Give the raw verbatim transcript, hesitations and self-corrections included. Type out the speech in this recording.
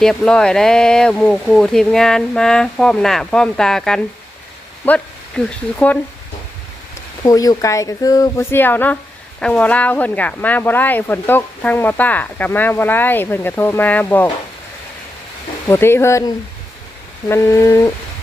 รียบร้อยแล้วหมู่คู่ทีมงานมาพร้อมหน้าพร้อมตากัน เบิดคือคน ผู้อยู่ไกลก็คือผู้เสี่ยวเนาะทางหมอลาวเพิ่นกะมาบ่ไล่ฝนตกทางหมอต้ากะมาบ่ไล่เพิ่นก็โทรมาบอก ปกติเพิ่น มัน